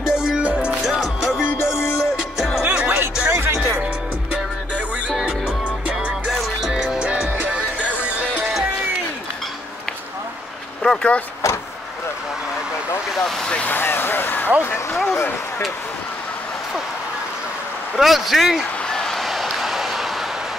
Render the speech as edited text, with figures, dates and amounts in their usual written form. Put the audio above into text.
Dude, wait, train's right there. Every day we lit. Every day we lit. Every day we lit. What up, cuz? What up, man? Bro, don't get out to shake my hand, bro. What up, G?